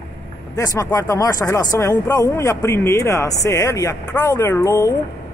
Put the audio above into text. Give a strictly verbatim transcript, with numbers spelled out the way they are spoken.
A décima quarta marcha, a relação é um para um, e a primeira, a C L, a Crawler Low.